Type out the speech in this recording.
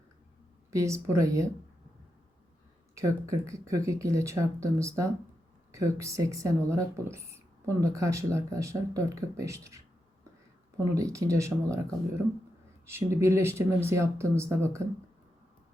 Biz burayı kök 40 kök 2 ile çarptığımızda kök 80 olarak buluruz. Bunun da karşılığı arkadaşlar 4 kök 5'tir. Bunu da ikinci aşama olarak alıyorum. Şimdi birleştirmemizi yaptığımızda bakın.